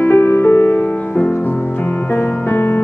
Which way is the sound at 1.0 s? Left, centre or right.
Left.